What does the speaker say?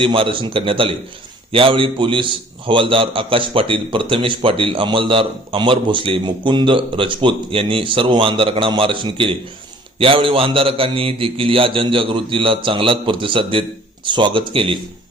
मार्गदर्शन करण्यात आले. यावेळी पोलीस हवालदार आकाश पाटील, प्रथमेश पाटील, अंमलदार अमर भोसले, मुकुंद रजपूत यांनी सर्व वाहनधारकांना मार्गदर्शन केले. यावेळी वाहनधारकांनी देखील या जनजागृतीला चांगलाच प्रतिसाद देत स्वागत केले.